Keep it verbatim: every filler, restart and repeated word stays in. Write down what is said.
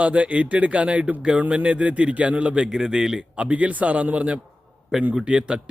അത് ഏറ്റെടുക്കാനായിട്ടും ഗവൺമെന്റിനെതിരെ തിരിക്കാനുള്ള വ്യഗ്രതയിൽ Abigail Sara എന്ന് പറഞ്ഞ പെൺകുട്ടിയെ തട്ടി.